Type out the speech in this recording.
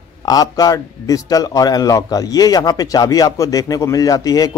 आपका डिजिटल और एनालॉग का। ये यहाँ पे चाबी आपको देखने को मिल जाती है।